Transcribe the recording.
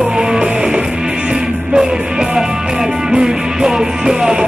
She filled her head with culture.